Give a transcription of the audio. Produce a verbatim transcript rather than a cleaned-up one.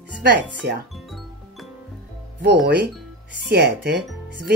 Svezia. Voi siete svedesi.